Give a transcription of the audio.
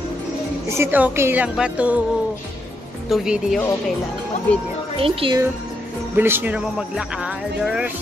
Is it okay lang ba to video? Okay lang mag-video. Thank you. Bilis nyo naman maglakad.